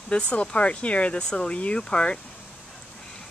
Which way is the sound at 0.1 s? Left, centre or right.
Left.